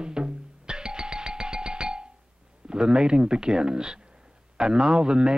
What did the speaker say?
The mating begins, and now the male